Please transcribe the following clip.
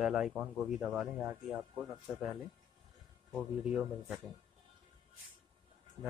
Bell icon को भी दबा लें ताकि आपको सबसे पहले वो वीडियो मिल सके।